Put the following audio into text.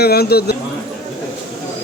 વાંધો.